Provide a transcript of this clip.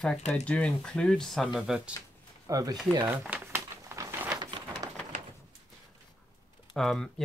Fact, they do include some of it over here.